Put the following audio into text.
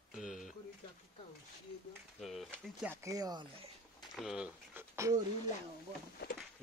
Koro ichako ikawo chiedo, ichako iole. Koro ilawo go.